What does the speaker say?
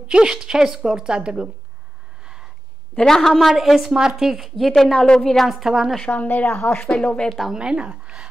Ճիշտ չես գործադրում։ Դրա համար այս մարդիկ, գիտենալով իրանց թվանշանները, հաշվելով այդ ամենը,